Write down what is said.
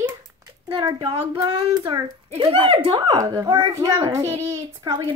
That are dog bones, or if you got a dog. Or if you have a kitty, it's probably gonna.